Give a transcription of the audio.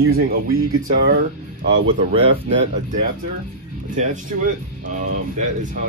Using a Wii guitar with a Raphnet adapter attached to it. That is how